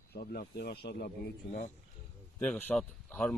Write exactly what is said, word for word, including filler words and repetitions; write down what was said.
Շատ լավ տեղ է, շատ լավ բնություն է։ Տեղը շատ հարմար։